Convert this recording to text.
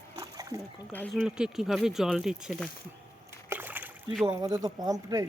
দেখো গাছগুলোকে কিভাবে জল দিচ্ছে দেখো। কি গো, আমাদের তো পাম্প নেই।